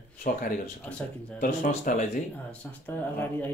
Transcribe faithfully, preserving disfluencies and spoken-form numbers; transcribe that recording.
सहकार्य गर्न सकिन्छ, सकिन्छ। तर संस्थालाई चाहिँ संस्था अगाडि।